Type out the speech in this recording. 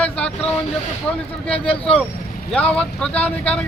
అక్రమం అని చెప్పి పోలీసులకే తెలుసు, యావత్ ప్రజానీకానికి.